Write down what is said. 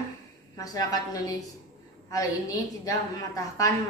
Masyarakat Indonesia. Hal ini tidak mematahkan.